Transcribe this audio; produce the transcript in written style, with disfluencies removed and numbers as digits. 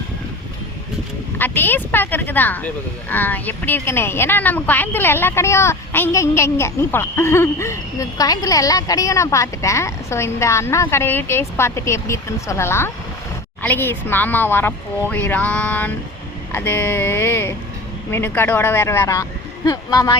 Taste பார்க்கறதுக்கு தான். எப்படி இருக்குன்னு. ஏன்னா நம்ம கோயம்புத்தூர்ல எல்லா கடையும் இங்கே இங்கே இங்கே நீ போகலாம். இந்த கோயம்புத்தூர்ல எல்லா கடையும் நான் பார்த்துட்டேன். ஸோ இந்த அண்ணா கடையிலையும் டேஸ்ட் பார்த்துட்டு எப்படி இருக்குன்னு சொல்லலாம். அழகேஷ் மாமா வரப்போகிறான். அது மெனு கார்டோட வேற வேறான் மாமா.